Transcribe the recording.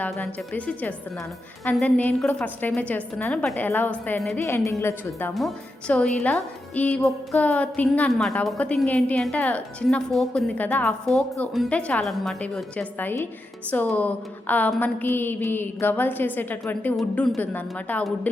అని చెప్పేసి చేస్తున్నాను. అండ్ then నేను కూడా ఫస్ట్ టైమే చేస్తున్నాను. బట్ ఎలా వస్తాయి అనేది ఎండింగ్లో చూద్దాము. సో ఇలా ఈ ఒక్క థింగ్ అనమాట. ఆ ఒక్క థింగ్ ఏంటి అంటే చిన్న ఫోక్ ఉంది కదా, ఆ ఫోక్ ఉంటే చాలన్నమాట, ఇవి వచ్చేస్తాయి. సో మనకి ఇవి గవ్వలు చేసేటటువంటి వుడ్ ఉంటుందన్నమాట. ఆ వుడ్.